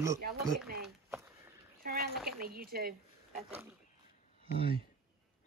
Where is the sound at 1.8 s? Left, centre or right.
Right.